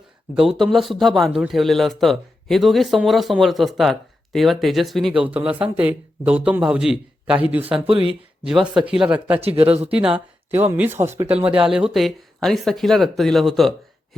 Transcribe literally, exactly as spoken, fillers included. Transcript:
गौतमला सुद्धा बांधून ठेवलेलं असतं. हे दोघे समोरासमोरच असतात. तेव्हा तेजस्विनी गौतमला सांगते, गौतम भाऊजी, काही दिवसांपूर्वी जेव्हा सखीला रक्ताची गरज होती ना, तेव्हा मीच हॉस्पिटलमध्ये आले होते आणि सखीला रक्त दिलं होतं.